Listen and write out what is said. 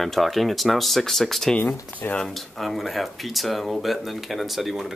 I'm talking. It's now 6:16, and I'm going to have pizza in a little bit, and then Kennon said he wanted to